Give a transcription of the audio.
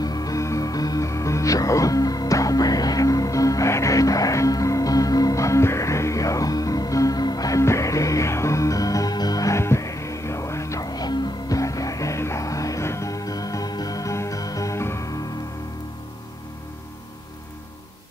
You don't mean anything. I pity you. I pity you. I pity you and your pathetic life.